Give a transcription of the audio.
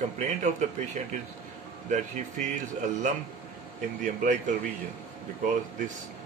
Complaint of the patient is that she feels a lump in the umbilical region because this